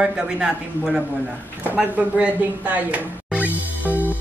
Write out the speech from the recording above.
Gawin natin bola-bola. Magbe-breading tayo.